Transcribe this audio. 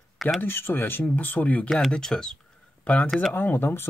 Geldik şu soruya. Şimdi bu soruyu gel de çöz. Paranteze almadan bu